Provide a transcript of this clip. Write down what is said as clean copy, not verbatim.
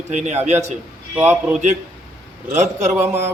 થઈને આવ્યા છે, તો આ પ્રોજેક્ટ રદ કરવામાં આવે.